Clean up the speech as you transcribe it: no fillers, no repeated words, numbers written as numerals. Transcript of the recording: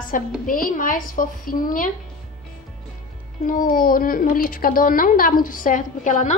Bem mais fofinha. No liquidificador não dá muito certo, porque ela não